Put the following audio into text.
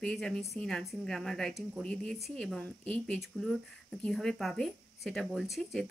Page আমি seen unseen grammar writing করিয়ে দিয়েছি এবং এই পেজগুলোর কীভাবে পাবে সেটা বলছি যে।